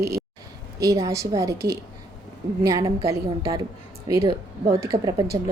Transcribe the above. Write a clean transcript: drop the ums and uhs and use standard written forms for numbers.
ఈ రాశి వారికి జ్ఞానం కలిగి ఉంటారు. వీరు భౌతిక ప్రపంచంలో.